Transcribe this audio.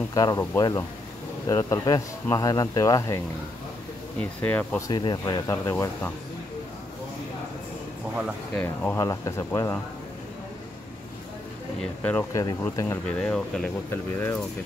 Caros los vuelos, pero tal vez más adelante bajen y sea posible regresar de vuelta. Ojalá que se pueda. Y espero que disfruten el video, que les guste el video. Que